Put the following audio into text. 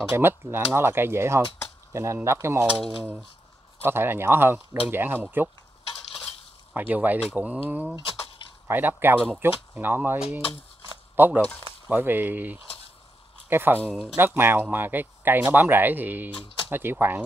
Còn cây mít là nó là cây dễ hơn, cho nên đắp cái mô có thể là nhỏ hơn, đơn giản hơn một chút. Mặc dù vậy thì cũng phải đắp cao lên một chút thì nó mới tốt được, bởi vì cái phần đất màu mà cái cây nó bám rễ thì nó chỉ khoảng.